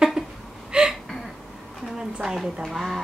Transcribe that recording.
ไม่มั่นใจเลยแต่ว่า